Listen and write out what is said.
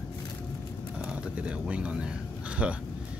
Look at that wing on there. Huh.